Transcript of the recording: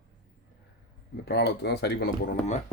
இந்த ப்ராப்ளத்தை தான் சரி பண்ண போகிறோம் நம்ம.